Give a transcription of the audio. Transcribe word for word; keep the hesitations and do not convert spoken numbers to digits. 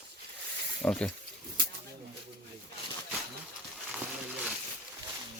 Okay.